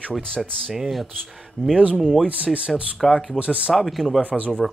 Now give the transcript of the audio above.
8700, mesmo um 8600K que você sabe que não vai fazer.